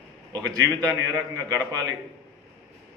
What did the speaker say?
ఒక జీవితాన్ని ఏ రకంగా గడపాలి.